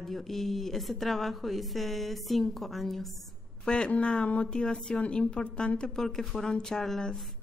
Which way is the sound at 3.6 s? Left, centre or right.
Centre.